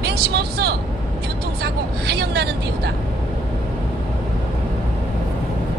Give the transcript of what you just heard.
맹심 없어. 교통사고 하역 나는 디우다.